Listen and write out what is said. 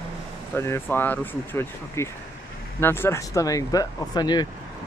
Fenyőfa árus, úgyhogy aki nem szerezte még be a fenyő.